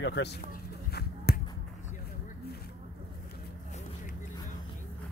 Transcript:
You go, Chris.